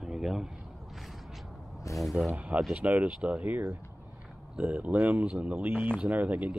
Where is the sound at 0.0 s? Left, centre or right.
Centre.